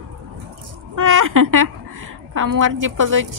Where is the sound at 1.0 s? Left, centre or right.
Right.